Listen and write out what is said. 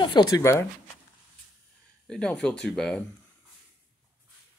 Don't feel too bad. It don't feel too bad.